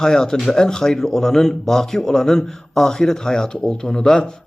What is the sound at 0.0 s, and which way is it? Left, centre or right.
A man's voice, centre.